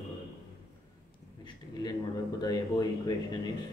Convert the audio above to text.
Next ಇಲ್ಲೇನು ಮಾಡಬೇಕು? The above equation is.